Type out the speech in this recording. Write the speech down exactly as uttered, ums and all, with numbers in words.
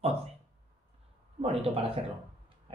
once. Bonito para hacerlo.